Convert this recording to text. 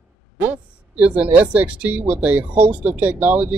This is an SXT with a host of technology.